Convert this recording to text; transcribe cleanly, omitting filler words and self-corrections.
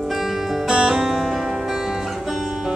(no speech)